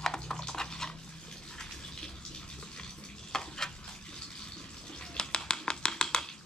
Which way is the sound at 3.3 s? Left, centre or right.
Centre.